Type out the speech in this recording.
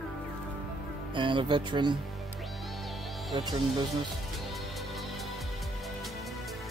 And a veteran business.